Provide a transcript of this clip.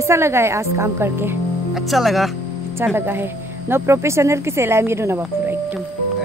कैसा लगा है आज काम करके? अच्छा लगा। अच्छा लगा है। No professional kísa ila midu na ba pura ekdom.